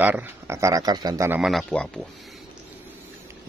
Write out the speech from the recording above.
Akar-akar dan tanaman abu-abu.